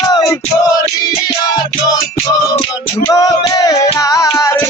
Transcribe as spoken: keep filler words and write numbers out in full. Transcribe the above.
করিয়া যতন। কবে আর।